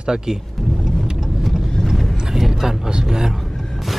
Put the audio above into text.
Está aquí. Ahí está el basurero.